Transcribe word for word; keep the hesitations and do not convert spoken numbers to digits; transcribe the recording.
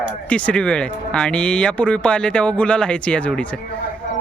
तिसरी वेळ आहे आणि यापूर्वी पाहिले तेव्हा गुलाल आहेच या जोडीचं.